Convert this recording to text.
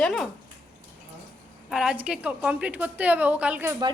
জানো? আর আজকে কমপ্লিট করতে হবে, ও কালকে বাড়ি।